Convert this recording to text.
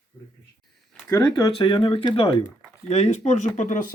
Корито оце я не викидаю. Я її использую під.